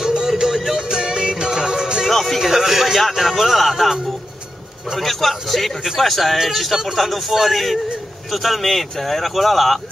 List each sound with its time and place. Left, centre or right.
0.0 s music: right
2.0 s music: centre
2.4 s speech: centre
4.9 s speech: centre